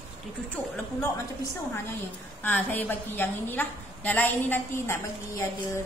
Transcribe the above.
Dia cucuk lah pula macam pisau ha nyanyi. Ha, saya bagi yang inilah. Yang lain ni nanti nak bagi ada.